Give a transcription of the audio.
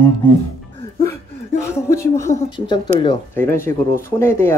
야, 나오지마. 심장 떨려. 자, 이런 식으로 손에 대한